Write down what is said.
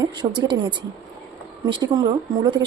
সবজি কেটে নিয়েছি। মিষ্টি কুমড়ো, মূলো থেকে।